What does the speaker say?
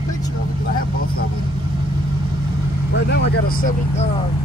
Picture of it because I have both of them. Right now I got a 70.